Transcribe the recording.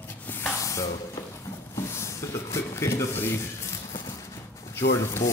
So just a quick pickup of these Jordan 4.